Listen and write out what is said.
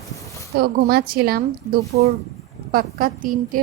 তো ঘুমাচ্ছিলাম দুপুর পাক্কা 3টে।